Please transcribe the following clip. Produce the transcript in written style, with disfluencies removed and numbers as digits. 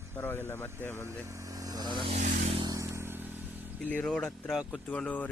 ಪರವಾಗಿಲ್ಲ, ಮತ್ತೆ ಮುಂದೆ ನೋಡೋಣ. ಇಲ್ಲಿ ರೋಡ್ ಹತ್ರ ಕುತ್ಕೊಂಡು.